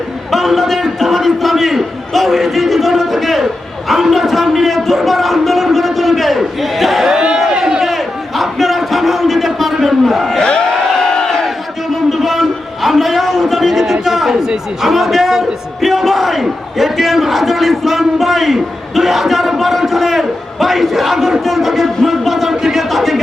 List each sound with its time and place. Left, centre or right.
0.3 s a man's voice: centre
7.1 s a sound: right
7.6 s crowd: centre
10.7 s crowd: centre
12.1 s a man's voice: centre
21.4 s music: centre